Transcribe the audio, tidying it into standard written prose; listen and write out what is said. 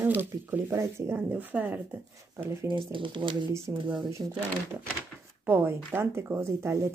Euro, piccoli prezzi, grandi offerte. Per le finestre questo qua bellissimo 2,50 euro. Poi tante cose, i tagliatini.